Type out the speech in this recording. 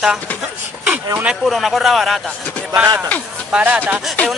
Es una pura, una gorra barata. Barata. Barata. Es una